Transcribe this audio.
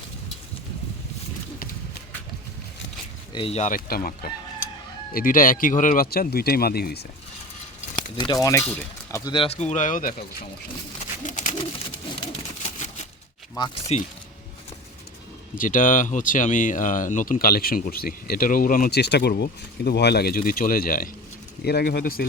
এই যে আরেকটা মাকড়া, এই দুইটা একই ঘরের বাচ্চা, দুইটাই মাদি হয়েছে। দুইটা অনেক উড়ে, আপনাদের আজকে উড়ায়ও দেখাবো, সমস্যা নেই। মাক্সি যেটা হচ্ছে আমি নতুন কালেকশন করছি, এটারও উড়ানোর চেষ্টা করব, কিন্তু ভয় লাগে যদি চলে যায়। এর আগে হয়তো সেল।